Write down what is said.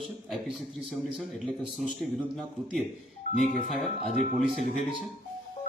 છે. આઈપીસી 377 એટલે કે સૃષ્ટિ વિરુદ્ધના કૃત્યની એક એફઆઈઆર આજે પોલીસે લીધેલી છે.